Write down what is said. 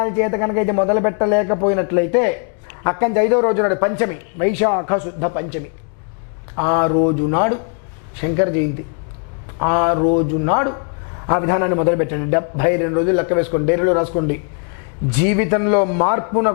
చేత కనుక ఇది మొదలు పెట్టలేకపోయినట్లయితే అక్కడి నుంచి ఐదో రోజు నాడు పంచమి, వైశాఖ శుద్ధ పంచమి, ఆ రోజు నాడు శంకర జయంతి, ఆ రోజు నాడు ఆ విధానాన్ని మొదలుపెట్టండి. 72 రోజులు లెక్క వేసుకోండి, డైరీలో రాసుకోండి. జీవితంలో మార్పున.